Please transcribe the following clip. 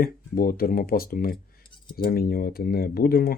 Бо термопасту ми замінювати не будемо.